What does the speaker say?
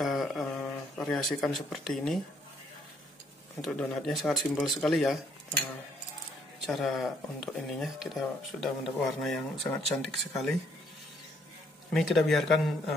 Variasikan seperti ini. Untuk donatnya sangat simpel sekali ya. Cara untuk ininya kita sudah mendapat warna yang sangat cantik sekali. Ini kita biarkan.